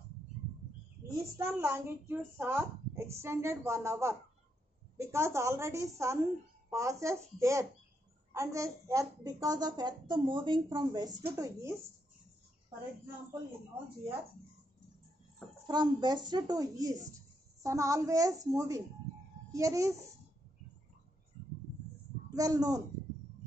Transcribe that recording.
Eastern longitudes are extended 1 hour because already sun passes there, and the earth, because of earth moving from west to east. For example, you know here, from west to east, sun always moving. Here is 12 noon.